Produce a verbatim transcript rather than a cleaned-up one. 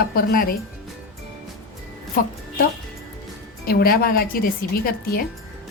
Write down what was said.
वापरणार आहे. फक्त एवढ्या भागाची रेसिपी करते आहे.